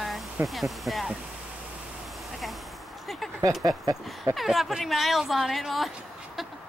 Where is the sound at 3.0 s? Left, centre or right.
Centre.